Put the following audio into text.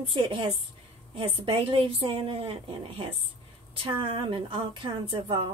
It has bay leaves in it, and it has thyme and all kinds of